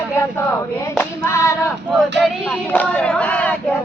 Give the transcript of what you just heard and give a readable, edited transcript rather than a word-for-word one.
ગયો તો બેની મારો મોજડી મોરવા.